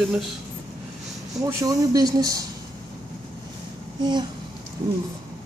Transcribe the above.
Business. No more showing your business. Yeah. Ooh.